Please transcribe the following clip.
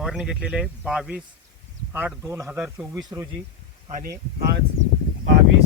फवारणी घेतलेली आहे 22/8/2024 रोजी आणि आज 22.